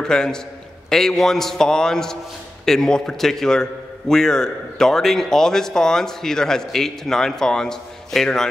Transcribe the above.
Pens, A1's fawns in more particular. We're darting all of his fawns. He either has 8 to 9 fawns, 8 or 9.